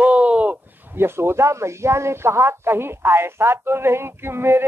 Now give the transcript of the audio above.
तो यशोदा मैया ने कहा कहीं ऐसा तो नहीं कि मेरे।